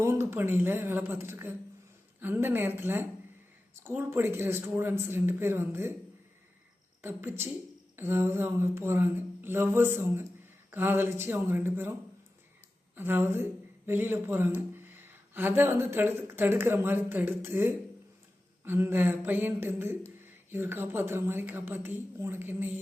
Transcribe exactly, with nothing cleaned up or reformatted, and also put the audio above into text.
ரோந்து பணியில் வேலை பார்த்துட்ருக்காரு. அந்த நேரத்தில் ஸ்கூல் படிக்கிற ஸ்டூடெண்ட்ஸ் ரெண்டு பேர் வந்து தப்பிச்சு, அதாவது அவங்க போகிறாங்க. லவ்வர்ஸ் அவங்க காதலிச்சு அவங்க ரெண்டு பேரும் அதாவது வெளியில் போகிறாங்க. அதை வந்து தடுத்து தடுக்கிற மாதிரி தடுத்து அந்த பையன்கிட்டேருந்து இவர் காப்பாற்றுற மாதிரி காப்பாற்றி உனக்கு என்ன.